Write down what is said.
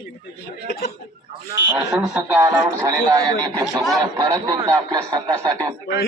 अडचण संघ all out झालेला आहे आणि ते बघूया परत एकदा आपल्या संघासाठी.